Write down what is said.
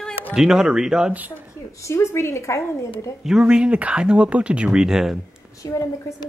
Do you know how to read, Odds? So cute. She was reading to Kylan the other day. You were reading to Kylan? What book did you read him? She read him the Christmas.